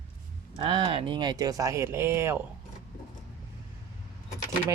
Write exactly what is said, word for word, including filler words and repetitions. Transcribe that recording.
อ่า นี่ไงเจอสาเหตุแล้ว ที่ไม่